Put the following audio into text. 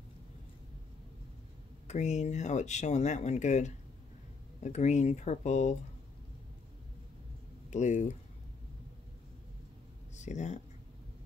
Green, oh, it's showing that one good. A green, purple, blue. See that?